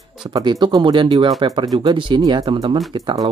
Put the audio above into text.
Seperti itu. Kemudian di wallpaper juga di sini ya teman-teman, kita allow.